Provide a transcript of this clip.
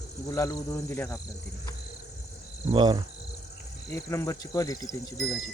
गुलाल उधळून दिल्यात आपल्याला त्यांनी. एक नंबरची क्वालिटी त्यांची दुधाची.